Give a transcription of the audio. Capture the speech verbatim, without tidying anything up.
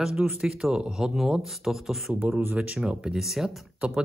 Každú z týchto hodnôt z tohto súboru zväčšíme o päťdesiat. To